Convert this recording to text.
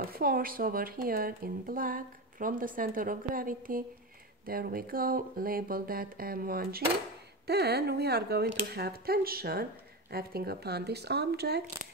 A force over here in black from the center of gravity. There we go, label that M1G. Then we are going to have tension acting upon this object.